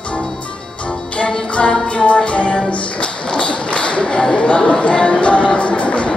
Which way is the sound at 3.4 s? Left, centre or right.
Left.